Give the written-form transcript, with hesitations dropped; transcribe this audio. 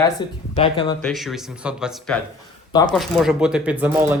10 Текена 1825. Також може бути під замовлення.